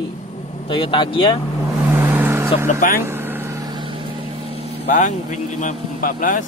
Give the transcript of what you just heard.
Toyota Agya, sok depan, bang ring 514.